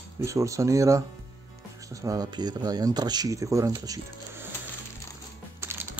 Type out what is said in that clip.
Risorsa nera. Questa sarà la pietra, dai, antracite, colore antracite.